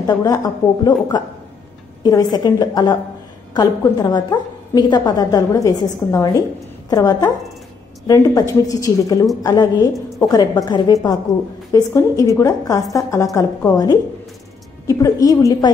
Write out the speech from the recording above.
అంతా కూడా ఆ పోపులో ఒక 20 సెకండ్లు అలా కలుపుకున్న తర్వాత మిగతా పదార్థాలు కూడా వేసేసుకుందామండి. తర్వాత 2 పచ్చిమిర్చి చీలికలు, అలాగే ఒక రెబ్బ కరివేపాకు వేసుకొని ఇవి కూడా కాస్త అలా కలుపుకోవాలి. ఇప్పుడు ఈ ఉల్లిపాయ